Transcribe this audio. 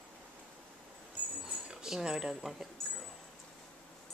There you go, Even though he doesn't look it. Good girl.